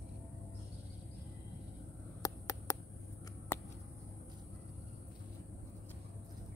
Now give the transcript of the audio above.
(no speech)